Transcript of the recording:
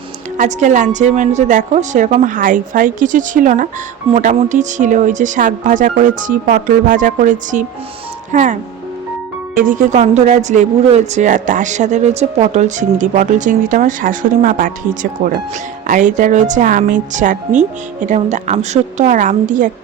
আজকে লাঞ্চের মেনুতে দেখো সেরকম হাইফাই কিছু ছিল না, মোটামুটি ছিল। ওই যে শাক ভাজা করেছি, পটল ভাজা করেছি, হ্যাঁ এদিকে গন্ধরাজ লেবু রয়েছে, আর তার সাথে রয়েছে পটল চিংড়ি। পটল চিংড়িটা আমার শাশুড়ি মা পাঠিয়েছে করে। আর এটা রয়েছে আমের চাটনি, এটার মধ্যে আমসত্ত্ব আর আম দিয়ে।